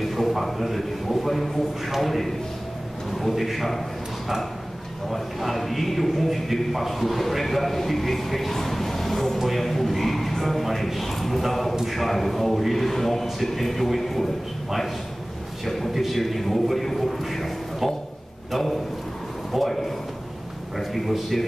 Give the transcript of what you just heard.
Propaganda de novo, aí eu vou puxar a orelha. Não vou deixar mais, tá? Então ali eu convidei o pastor para pregar, ele veio e fez campanha política, mas não dá para puxar a orelha de um homem de 78 anos. Mas se acontecer de novo, aí eu vou puxar, tá bom? Então, ore para que você